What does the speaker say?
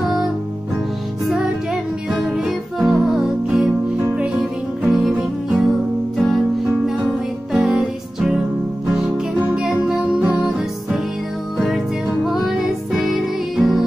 So damn beautiful. Keep craving, craving you. Don't know it, but it's true. Can't get my mouth to say the words I wanna say to you.